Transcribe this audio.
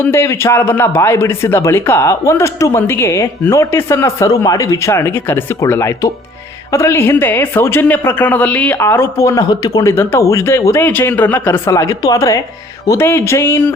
ಒಂದೇ ವಿಚಾರವನ್ನ ಬಾಯಿ ಬಿಡಿಸಿದ ಬಳಿಕ ಒಂದಷ್ಟು ಮಂದಿಗೆ ನೋಟಿಸ್ ಅನ್ನ ಸರ್ವ್ ಮಾಡಿ ವಿಚಾರಣೆಗೆ ಕರೆಸಿಕೊಳ್ಳಲಾಯಿತು. ಅದರಲ್ಲಿ ಹಿಂದೆ ಸೌಜನ್ಯ ಪ್ರಕರಣದಲ್ಲಿ ಆರೋಪವನ್ನು ಹೊತ್ತಿಕೊಂಡಿದ್ದಂಥ ಉದಯ್ ಜೈನ್ರನ್ನ ಕರೆಸಲಾಗಿತ್ತು. ಆದರೆ ಉದಯ್ ಜೈನ್